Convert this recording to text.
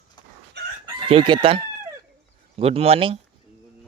કેવું Ketan, good morning.